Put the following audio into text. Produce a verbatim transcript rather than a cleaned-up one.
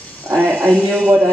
I, I knew what I.